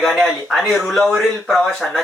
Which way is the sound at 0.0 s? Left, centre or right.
Centre.